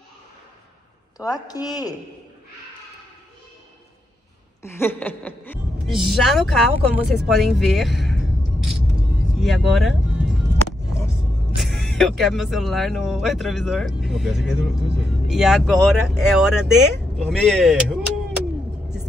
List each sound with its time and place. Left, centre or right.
1.1 s a woman's voice: centre
4.6 s speech: centre
7.2 s music: centre
9.4 s speech: centre
11.5 s speech: centre